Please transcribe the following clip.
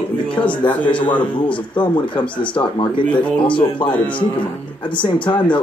And because of that, there's a lot of rules of thumb when it comes to the stock market that also apply to the sneaker market. At the same time, though,